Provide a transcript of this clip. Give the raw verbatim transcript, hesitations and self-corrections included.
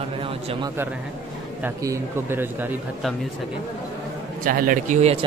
रहे हैं और जमा कर रहे हैं ताकि इनको बेरोजगारी भत्ता मिल सके, चाहे लड़की हो या चाहे।